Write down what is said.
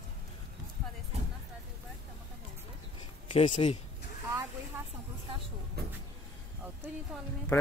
Fazer isso aqui na cidade de Ubaitaba também, viu? Que é isso aí? Água e ração para os cachorros. Ó, tudo estão alimentando.